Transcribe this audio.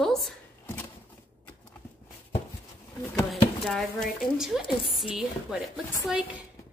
Let me go ahead and dive right into it and see what it looks like.